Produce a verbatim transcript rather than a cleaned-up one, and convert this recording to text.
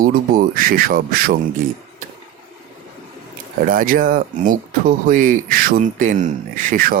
অপূর্ব সেসব সঙ্গীত। রাজা মুগ্ধ হয়ে শুনতেন সেসব।